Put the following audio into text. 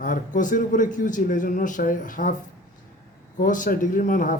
আর কোসের উপরে কিউ ছিল, এই জন্য হাফ, কস 60 ডিগ্রির মান হাফ।